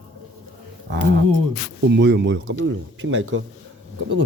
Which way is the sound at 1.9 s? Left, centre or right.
Right.